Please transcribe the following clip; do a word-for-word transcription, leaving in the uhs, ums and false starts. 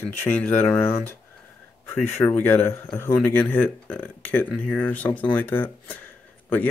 Can change that around. Pretty sure we got a, a Hoonigan hit uh, kit in here or something like that. But yeah.